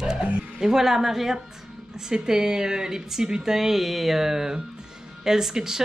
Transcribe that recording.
Et voilà, Mariette, c'était les petits lutins et Hell's Kitchen.